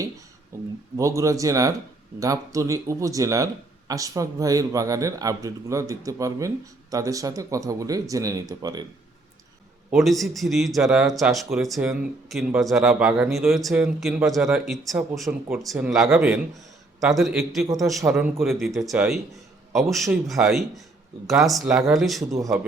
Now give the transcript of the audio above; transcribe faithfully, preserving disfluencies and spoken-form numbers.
বগুড়া জেলার গাবতলী উপজেলার আশফাক ভাইয়ের বাগানের আপডেটগুলো দেখতে পারবেন, তাদের সাথে কথা বলে জেনে নিতে পারেন। ওডিসি থ্রি যারা চাষ করেছেন কিংবা যারা বাগানি রয়েছেন কিংবা যারা ইচ্ছা পোষণ করছেন লাগাবেন, তাদের একটি কথা স্মরণ করে দিতে চাই। অবশ্যই ভাই, গাছ লাগালে শুধু হবে।